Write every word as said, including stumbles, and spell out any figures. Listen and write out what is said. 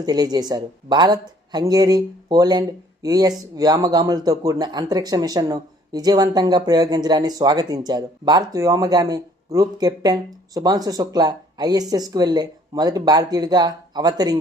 తెలియజేశారు. Bharat, Hungary, Poland, US వ్యోమగాములతో కూడిన అంతరిక్ష మిషన్ను విజయవంతంగా ప్రయోగించడాన్ని స్వాగతించారు. భారత్ వ్యోమగామి గ్రూప్ కెప్టెన్ శుభాంశు శుక్లా ఐఎస్ఎస్కు వెళ్లే మొదటి భారతీయుడిగా అవతరించారు.